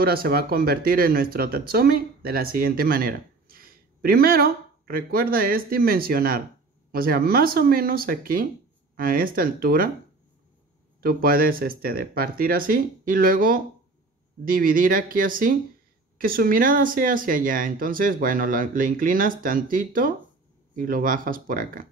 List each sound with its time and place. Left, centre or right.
0.0 s speech: right
11.0 s speech: right